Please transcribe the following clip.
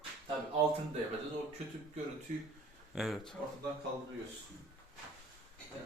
Tabii altını da yapacağız. O kötü görüntüyü ortadan kaldırıyoruz.